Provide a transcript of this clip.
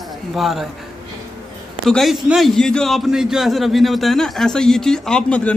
बाहर आए। तो गाइस ना ये जो आपने जो ऐसे रवि ने बताया ना, ऐसा ये चीज़ आप मत करना।